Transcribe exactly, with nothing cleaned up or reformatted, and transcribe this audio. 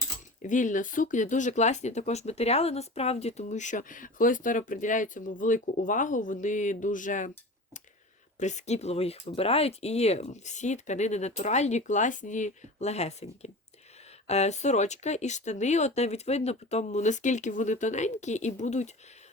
Вільна сукня, дуже класні також матеріали насправді, тому що Chloe Store приділяє цьому велику увагу, вони дуже прискіпливо їх вибирають, і всі тканини натуральні, класні, легесенькі. Е, Сорочка і штани, от навіть видно по тому, наскільки вони тоненькі і будуть.